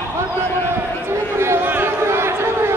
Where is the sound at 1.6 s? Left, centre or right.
Right.